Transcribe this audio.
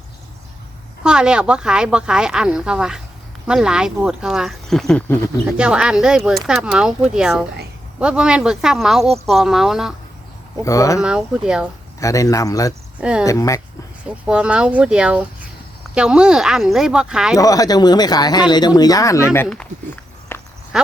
พอแล้วบ่ขายบ่ขายอันเขาว่า มันหลายโพดเขาว่า เขาเจ้าอันเลยเบิกทรัพย์เหมาผู้เดียว ว่าบ่แม่นเบิกทรัพย์เหมาโอปอเหมาเนาะโอปอเหมาผู้เดียว ถ้าได้นำแล้ว เออ เต็มแม็ก โอปอเหมาผู้เดียว เจ้ามืออันเลยบ่ขาย โอ้เจ้ามือไม่ขายให้เลยเจ้ามือย่านเลยแม็ก